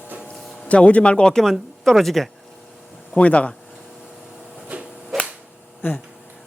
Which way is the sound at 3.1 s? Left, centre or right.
Left.